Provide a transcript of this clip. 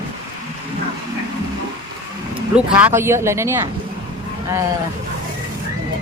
ลูกค้าเขาเยอะเลยนะเนี่ย เออ